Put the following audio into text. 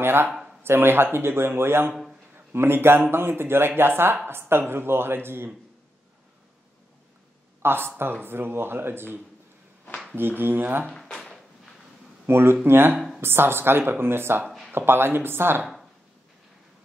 Kamera, saya melihatnya dia goyang-goyang. Meni ganteng itu jelek jasa. Astagfirullahaladzim. Astagfirullahaladzim. Giginya, mulutnya besar sekali para pemirsa. Kepalanya besar.